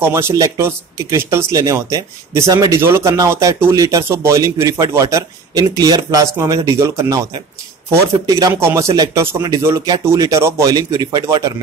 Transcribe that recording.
Commercial lactose के crystals लेने होते हैं, जिसे हमें डिजोल्व करना होता है 2 litres of boiling purified water in clear flask में हमें डिजोल्व करना होता है। 450 ग्राम कॉमर्शियल लैक्टोज को हमने डिजोल्व किया 2 litre of boiling purified water में।